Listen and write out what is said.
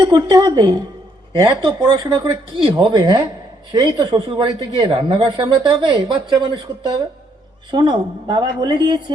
করতে হবে। এত পড়াশোনা করে কি হবে? হ্যাঁ, সেই তো শ্বশুর বাড়িতে গিয়ে রান্নাঘর সামলাতে হবে, বাচ্চা মানুষ করতে হবে। শোনো, বাবা বলে দিয়েছে।